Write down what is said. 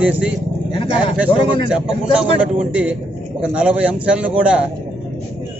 చేసి మేనిఫెస్టోలో చెప్పకుండా ఉన్నటువంటి ఒక 40 అంశాలను కూడా.